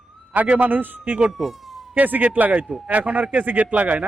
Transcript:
আগে মানুষ কি করতো, কেসি গেট লাগাইতো, এখন আর কেসি গেট লাগায় না।